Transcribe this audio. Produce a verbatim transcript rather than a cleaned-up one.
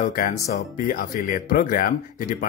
Tahu kan Shopee Affiliate Program jadi.